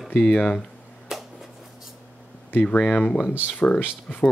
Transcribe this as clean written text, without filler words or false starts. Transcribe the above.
The RAM ones first before.